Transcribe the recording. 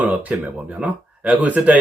တော့ဖြစ်မယ်ပေါ့ဗျာနော်။အခုစစ်တပ်